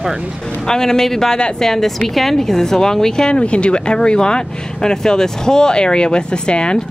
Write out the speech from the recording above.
Important. I'm going to maybe buy that sand this weekend because it's a long weekend. We can do whatever we want. I'm going to fill this whole area with the sand.